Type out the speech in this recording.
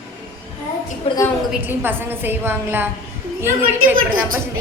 இப்படி தான் உங்கள் வீட்லேயும் பசங்க செய்வாங்களா? எங்கள் வீட்டில் இப்படி தான்.